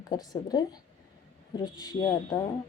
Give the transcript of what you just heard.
ಕಲಸಿದ್ರೆ ರುಚಿಯಾದ.